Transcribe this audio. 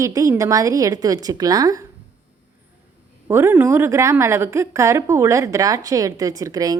இந்த மாதிரி எடுத்து வச்சுக்கலாம். ஒரு 100 கிராம் அளவுக்கு கருப்பு உலர் திராட்சை எடுத்து வச்சுருக்கிறேங்க.